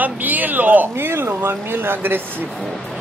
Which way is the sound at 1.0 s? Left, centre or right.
Right.